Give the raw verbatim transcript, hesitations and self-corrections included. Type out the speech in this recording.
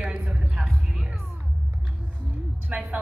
Over the past few years. To my fellow